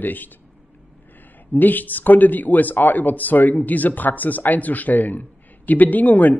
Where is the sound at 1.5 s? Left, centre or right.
Left.